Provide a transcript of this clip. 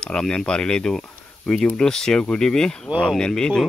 Aro apni khan parile etu video tu share kuri dibi. Aro apni khan bi etu.